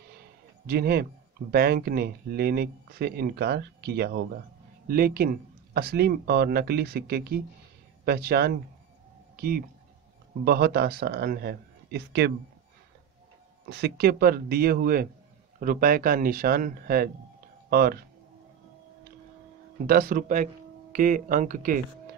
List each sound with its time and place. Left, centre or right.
0.7 s speech: right
13.7 s speech: right
19.9 s speech: right